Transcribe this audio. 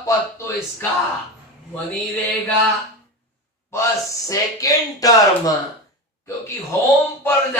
पद तो इसका 1 ही रहेगा, बस सेकेंड टर्म क्योंकि होम पर।